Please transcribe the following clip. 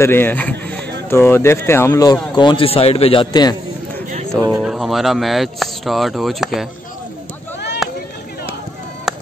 रहे हैं। तो देखते हैं हम लोग कौन सी साइड पे जाते हैं। तो हमारा मैच स्टार्ट हो चुका है।